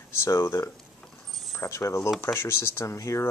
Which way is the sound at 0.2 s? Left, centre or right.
Left.